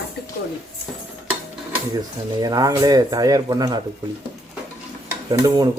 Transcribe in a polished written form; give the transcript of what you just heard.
நாட்டுக்கோழி. இது நாங்களே தயார் பண்ண நாட்டுக்கோழி. 2-3.